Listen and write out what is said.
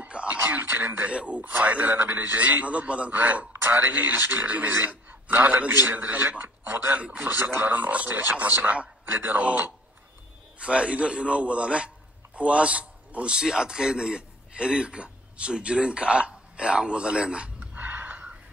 İki ülkenin de faydalanabileceği ve tarihi ilişkilerimizi daha da güçlendirecek modern fırsatların ortaya çıkmasına neden oldu. Faa'iido inoo wada leh, kuwaas oo sii adkaynaya xiriirka soo jireenka ah ee aan wada leenahay.